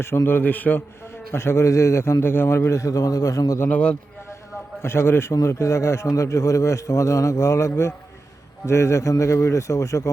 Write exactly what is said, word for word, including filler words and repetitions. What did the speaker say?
সুন্দর দৃশ্য। আশা করি যে যেখান থেকে আমার ভিডিও তোমাদেরকে অসংখ্য ধন্যবাদ। আশা করি সুন্দর একটি জায়গা, সুন্দর একটি পরিবেশ তোমাদের অনেক ভালো লাগবে। যে যেখান থেকে ভিডিও অবশ্যই।